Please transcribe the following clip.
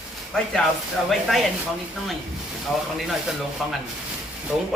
ค่อยจะเอาไว้ใต้อันนี้ของนิดหน่อย เอาของนิดหน่อยสลงของอัน ลง